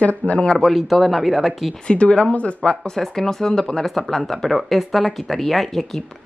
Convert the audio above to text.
Quiero tener un arbolito de Navidad aquí. Si tuviéramos espacio, o sea, es que no sé dónde poner esta planta, pero esta la quitaría y aquí.